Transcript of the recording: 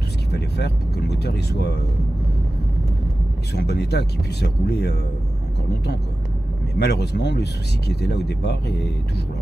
Tout ce qu'il fallait faire pour que le moteur il soit en bon état, qu'il puisse rouler encore longtemps, quoi. Mais malheureusement, le souci qui était là au départ est toujours là.